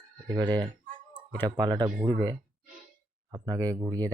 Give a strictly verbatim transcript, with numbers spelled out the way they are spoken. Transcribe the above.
এবারে এটা পাল্লাটা ঘুরবে, আপনাকে ঘুরিয়ে।